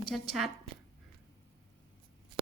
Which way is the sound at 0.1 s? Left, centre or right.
Centre.